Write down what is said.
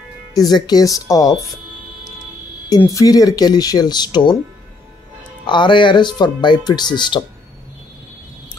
Is a case of inferior calyceal stone, RIRS for bifid system.